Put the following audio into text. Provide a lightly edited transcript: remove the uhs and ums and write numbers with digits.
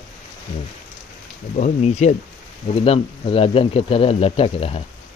बहुत नीचे एकदम राजन के तरह लटक रहा।